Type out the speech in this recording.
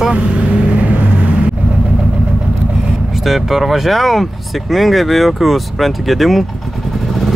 Štai parvažiavom sėkmingai, be jokių, supranti, gedimų.